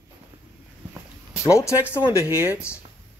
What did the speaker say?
Flowtech cylinder heads.